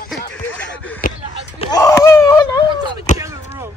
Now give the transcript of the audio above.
Oh, no.